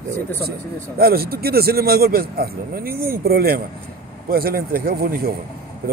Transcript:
Siete zonas, siete zonas. Claro, si tú quieres hacerle más golpes, hazlo, no hay ningún problema. Puedes hacerle entre geófono y geófono. Pero